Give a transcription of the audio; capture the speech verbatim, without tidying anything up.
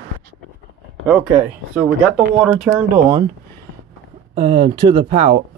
Okay, so we got the water turned on uh, to the power.